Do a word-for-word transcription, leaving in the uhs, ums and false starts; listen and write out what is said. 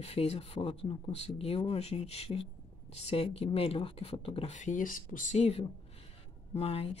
Fez a foto, não conseguiu, a gente segue melhor que a fotografia, se possível, mas.